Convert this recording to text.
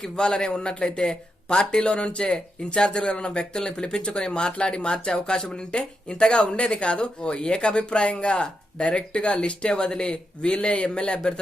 ఇవ్వాలనే ఉన్నట్లయితే పార్టీలో నుంచే ఇన్ఛార్జీలుగా ఉన్న వ్యక్తుల్ని పిలిపించుకుని మాట్లాడి మార్చే అవకాశం ఉంటే ఇంతగా ఉండేది కాదు. ఏకాభిప్రాయంగా డైరెక్ట్ గా లిస్టే వదిలి వీళ్ళే ఎమ్మెల్యే అభ్యర్థులు.